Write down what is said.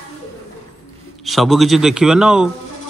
ସବୁ କିଛି ଦେଖିବେ ନା ଆଉ।